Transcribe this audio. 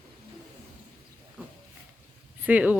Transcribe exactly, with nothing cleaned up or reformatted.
ซื้ออู